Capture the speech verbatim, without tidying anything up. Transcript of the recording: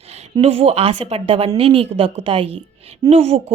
నువ్వు ఆశపడ్డవన్నీ నీకు దక్కుతాయి. నువ్వు.